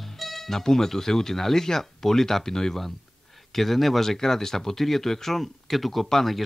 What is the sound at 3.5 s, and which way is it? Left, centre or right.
Speech, centre.